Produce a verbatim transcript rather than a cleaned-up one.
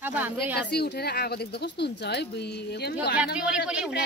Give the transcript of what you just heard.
अब हाम्रो एक्कासी उठेर आगो देख्दा कस्तो हुन्छ है। यो फ्याक्ट्री वरिपरि हुने।